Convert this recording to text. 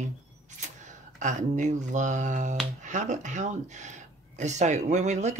New love. So when we look